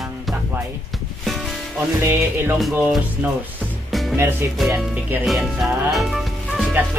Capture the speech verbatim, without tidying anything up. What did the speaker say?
Ng takway. Only Ilonggo Snows. Mercy po yan. Bakery yan sa sikat po.